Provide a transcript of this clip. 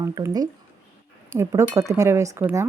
ఉంటుంది. ఇప్పుడు కొత్తిమీర వేసుకుందాం.